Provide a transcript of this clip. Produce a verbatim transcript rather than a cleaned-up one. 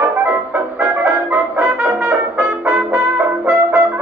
(no speech)